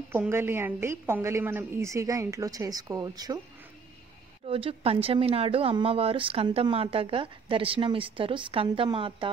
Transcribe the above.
పొంగలి అండి. పొంగలి మనం ఈజీగా ఇంట్లో చేసుకోవచ్చు. రోజు పంచమి నాడు అమ్మవారు స్కందమాతగా దర్శనమిస్తారు. స్కందమాత,